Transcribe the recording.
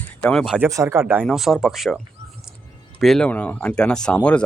त्यामुळे भाजपसारखा डायनॉसॉर पक्ष पेलवणं आणि त्यांना सामोरं.